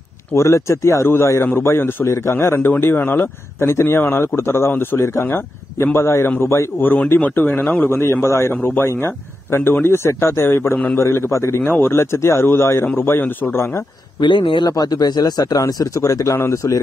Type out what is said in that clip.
1,60,000 ரூபாய் வந்து சொல்லியிருக்காங்க. ரெண்டு வண்டி வேணாலும் தனித்தனியாக வேணாலும் கொடுத்துறதா வந்து சொல்லியிருக்காங்க. 80,000 ரூபாய் ஒரு வண்டி மட்டும் வேணும்னா உங்களுக்கு வந்து 80,000 ரூபாய்ங்க. ரெண்டு வண்டியும் செட்டாக தேவைப்படும் நண்பர்களுக்கு பார்த்துக்கிட்டிங்கன்னா 1,60,000 ரூபாய் வந்து சொல்கிறாங்க. விலை நேரில் பார்த்து பேசல சற்று அனுசரித்து குறைத்துக்கலாம்னு வந்து சொல்லியிருக்காங்க.